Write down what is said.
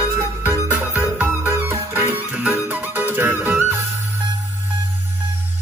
Perform 3D Channel.